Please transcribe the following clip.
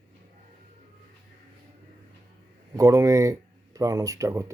গরমে প্রাণ ওষ্ঠাগত।